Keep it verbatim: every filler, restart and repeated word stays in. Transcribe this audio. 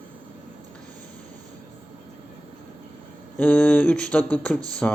Ee, üç dakika kırk saniye.